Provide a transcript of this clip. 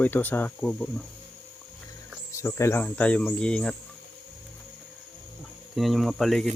Ito sa kubo, no. So kailangan tayo mag-iingat. Tingnan yung mga paligid.